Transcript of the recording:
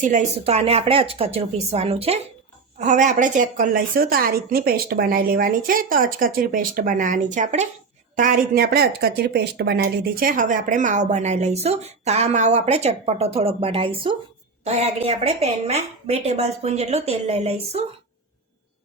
લઈશું. તો આને આપણે અચકચરું પીસવાનું છે. હવે આપણે ચેક કરી લઈશું. તો આ રીતની પેસ્ટ બનાવી લેવાની છે. તો અચકચરી પેસ્ટ બનાવવાની છે આપણે. તો આ રીતની આપણે અચકચરી પેસ્ટ બનાવી લીધી છે. હવે આપણે માવો બનાવી લઈશું. તો આ માવો આપણે ચટપટો થોડોક બનાવીશું. તો અહીં આગળ આપણે પેનમાં 2 ટેબલ સ્પૂન જેટલું તેલ લઈ લઈશું.